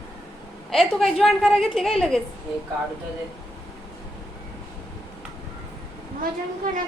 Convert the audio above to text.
ए, तू काय जॉईन करायला घेतली काय लगेच? हे काढतो ते. मजन.